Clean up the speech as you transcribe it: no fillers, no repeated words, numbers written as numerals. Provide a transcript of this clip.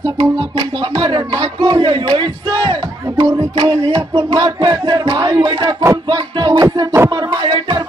পোলাপান বাপ মারে না কইয়াই হইছে। বরে কইলে আপন মার পেটের ভাই, ওইটা কোন বাগদা হইছে তোমার মা এটার।